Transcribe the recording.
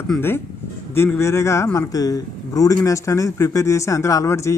ఉంది. దీనికి వేరేగా మనకి బ్రూడింగ్ నెస్ట్ అనేది ప్రిపేర్ చేసి అందులో అలవాటు.